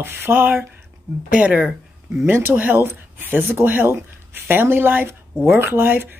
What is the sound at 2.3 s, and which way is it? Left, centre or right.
Speech, right.